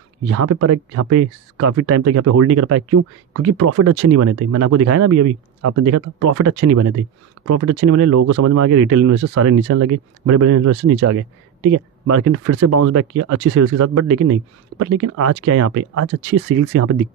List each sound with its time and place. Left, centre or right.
0.3 s speech: right